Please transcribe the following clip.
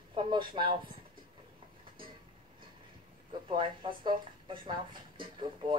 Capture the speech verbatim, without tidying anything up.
For Mushmouth. Good boy. Let's go. Mushmouth. Good boy.